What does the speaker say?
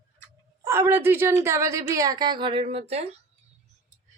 আমরা দুজন দেবাদেবী একা ঘরের মধ্যে।